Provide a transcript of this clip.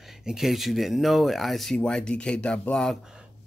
In case you didn't know, at icydk.blog.